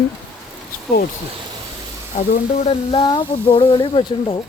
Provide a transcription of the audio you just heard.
Sports. അതുകൊണ്ട് ഇവിടെ എല്ലാ ഫുട്ബോൾ കളിയും വെച്ചിട്ടുണ്ടാവും.